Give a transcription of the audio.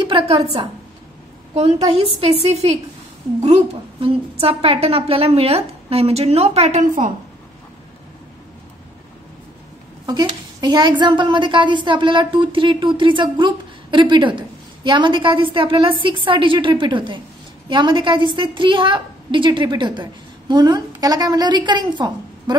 प्रकारचा कोणताही specific group चा पॅटर्न आपल्याला मिळत नाही, म्हणजे no pattern form. Okay, ह्या एक्झाम्पलमध्ये काय दिसतंय आपल्याला? 2 3 2 3चा ग्रुप रिपीट होतोय. यामध्ये काय दिसतंय आपल्याला? 6 हा डिजिट रिपीट होतोय. यामध्ये काय दिसतंय? 3 हा डिजिट रिपीट होतोय. म्हणून याला काय म्हणलं? Recurring form, बरोबर.